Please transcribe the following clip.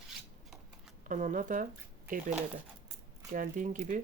Anana da, ebene de. Geldiğin gibi.